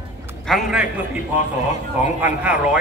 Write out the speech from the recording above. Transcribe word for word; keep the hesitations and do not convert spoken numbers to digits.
ครั้งแรกเมื่อปีพศ สองพันห้าร้อย